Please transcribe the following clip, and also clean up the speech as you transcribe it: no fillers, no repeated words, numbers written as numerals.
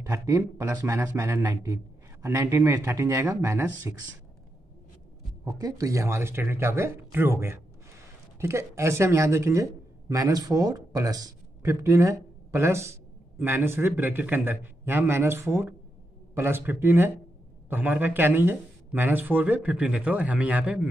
13 plus minus -19 और 19 में 13 जाएगा -6। ओके, तो ये हमारे स्टेटमेंट क्या हो गया, ट्रू हो गया। ठीक है, ऐसे हम यहाँ देखेंगे -4 प्लस 15 है, plus minus 3 bracket के अंदर, यहाँ -4 प्लस 15 है, तो हमारे पास क्या नहीं है, -4 पे 15 है, तो हमें यहाँ पे।